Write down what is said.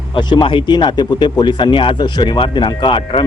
अशी माहिती नातेपुते पोलिसांनी आज शनिवार दिनांक 18.